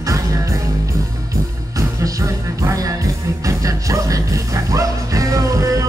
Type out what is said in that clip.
Annihilate. You should be violate me, get your children.